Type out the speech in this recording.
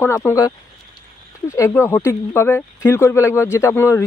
আপোনালোকে একবাৰ সঠিকভাৱে ফিল কৰিব লাগিব, যেতিয়া আপোনাৰ।